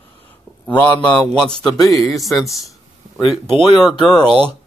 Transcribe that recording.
Ranma wants to be, since boy or girl.